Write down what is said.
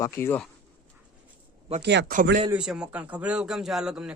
બાકી જો, બાકી આ ખભળેલું છે મકાન. ખભળેલું કેમ છે? હાલો તમને.